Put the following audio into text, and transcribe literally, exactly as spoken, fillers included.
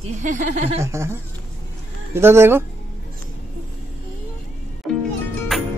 इधर देखो।